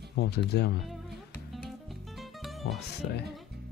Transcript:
冒成这样了，哇塞！